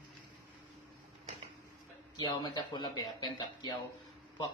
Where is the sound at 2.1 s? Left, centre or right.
Centre.